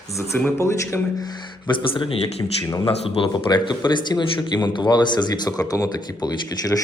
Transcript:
З цими поличками безпосередньо яким чином? У нас тут було по проекту перестіночок і монтувалися з гіпсокартону такі полички. Через